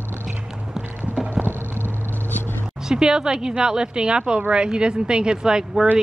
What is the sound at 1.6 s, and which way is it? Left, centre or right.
Vehicle, left.